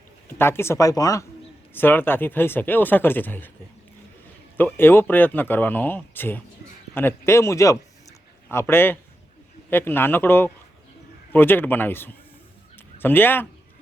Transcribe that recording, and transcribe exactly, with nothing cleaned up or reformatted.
ટાંકી સફાઈ પણ સરળતાથી થઈ શકે, ઓછા ખર્ચે થઈ શકે. તો એવો પ્રયત્ન કરવાનો છે અને તે મુજબ આપણે એક નાનકડો પ્રોજેક્ટ બનાવીશું, સમજ્યા?